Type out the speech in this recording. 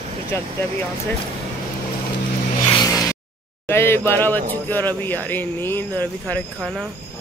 तो चलते हैं अभी यहाँ से। 12 बज चुके और अभी आ रही है नींद, और अभी खा रहे खाना।